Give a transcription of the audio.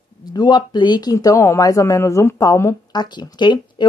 Do aplique, então, ó, mais ou menos um palmo aqui, ok? Eu